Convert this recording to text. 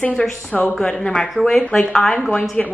Things are so good in the microwave. Like, I'm going to get